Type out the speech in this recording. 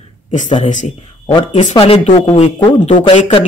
इस तरह से। और इस वाले 2 को 1 को 2 का 1 कर।